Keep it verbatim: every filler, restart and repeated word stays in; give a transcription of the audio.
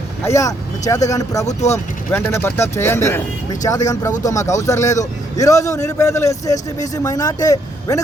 అయ్యా, మీ చేతగాని ప్రభుత్వం వెంటనే బర్తరఫ్ చేయండి. మీ చేతగాని ప్రభుత్వం మాకు అవసరం లేదు. ఈరోజు నిరుపేదలు, SC, ST, BC, minority వెనుక.